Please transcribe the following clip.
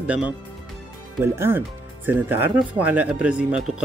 والآن سنتعرف على أبرز ما تقدمه.